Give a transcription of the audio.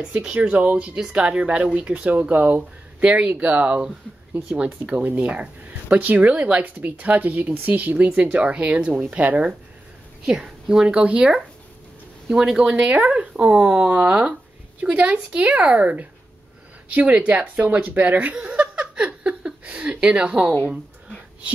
6 years old. She just got here about a week or so ago. There you go. I think she wants to go in there. But she really likes to be touched. As you can see, she leans into our hands when we pet her. Here, you want to go here? You want to go in there? Aw, she goes, I'm scared. She would adapt so much better in a home.